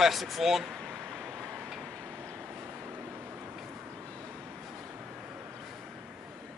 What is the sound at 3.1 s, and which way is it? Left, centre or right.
Vehicle, right.